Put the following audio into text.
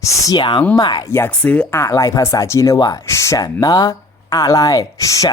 想买 อยากซื้ออะไร ภาษาจีนเรียกว่า 什么 อะไร 什。